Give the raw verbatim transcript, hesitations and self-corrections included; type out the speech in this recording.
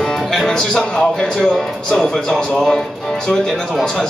哎，你们去唱卡拉 OK 就剩五分钟的时候，就会点那种我串。